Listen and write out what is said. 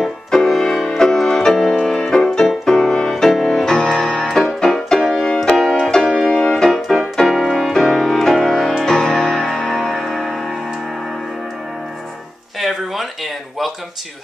Hey everyone, and welcome to